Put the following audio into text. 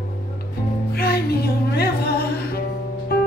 Cry me a river.